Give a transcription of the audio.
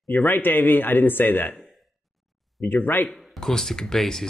You're right, Davey. I didn't say that. You're right. Acoustic bass.